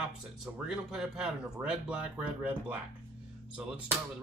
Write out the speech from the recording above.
Opposite. So we're going to play a pattern of red, black, red, red, black. So let's start with